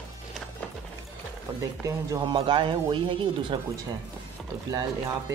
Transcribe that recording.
और देखते हैं जो हम मंगाए हैं वही है कि दूसरा कुछ है। तो फिलहाल यहाँ पे।